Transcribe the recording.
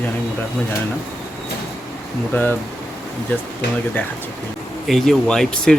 জানি মোটা এখনও জানে না, মোটা জাস্ট তোমাদেরকে দেখাচ্ছি। এই যে ওয়াইপসের।